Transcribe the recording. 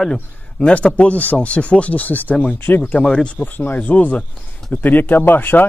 Nesta posição. Se fosse do sistema antigo, que a maioria dos profissionais usa, eu teria que abaixar.